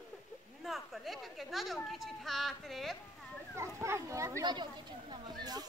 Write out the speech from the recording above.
Na, akkor lépjünk egy nagyon kicsit hátrébb. Nagyon kicsit nem annyira.